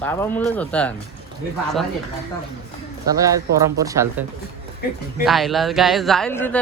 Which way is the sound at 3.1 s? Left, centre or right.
Centre.